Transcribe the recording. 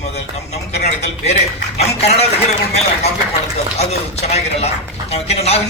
ನಮ್ಮ ಕರ್ನಾಟಕದಲ್ಲಿ ಬೇರೆ ನಮ್ಮ ಕನ್ನಡದ ಹೀರೋಗಳ ಮೇಲೆ ನಾವು ಕಾಂಪೀಟ್ ಮಾಡೋದು ಅದು ಚೆನ್ನಾಗಿರಲ್ಲ. ಯಾಕೆಂದ್ರೆ ನಾವು.